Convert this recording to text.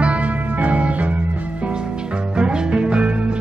(no speech)